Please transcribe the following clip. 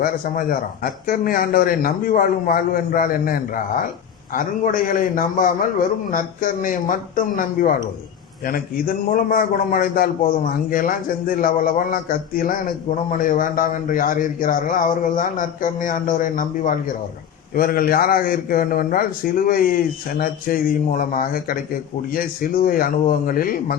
வேற சமாச்சாரம். நற்கருணை ஆண்டவரை நம்பி வாழும் வாழ்வு என்றால் என்ன என்றால், அருங்கொடைகளை நம்பாமல் வெறும் நற்கருணையை மட்டும் நம்பி வாழ்வது. எனக்கு இதன் மூலமாக குணமடைந்தால் போதும், அங்கெல்லாம் சென்று லவலவெல்லாம் கத்தியெல்லாம் எனக்கு குணமடைய வேண்டாம் என்று யார் இருக்கிறார்களோ அவர்கள் தான் நற்கருணை ஆண்டவரை நம்பி வாழ்கிறவர்கள். இவர்கள் யாராக இருக்க வேண்டும் என்றால், சிலுவை நற்செய்தியின் மூலமாக கிடைக்கக்கூடிய சிலுவை அனுபவங்களில்.